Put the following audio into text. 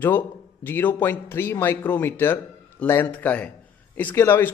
जो 0.3 micrometer length का है। इसके अलावा।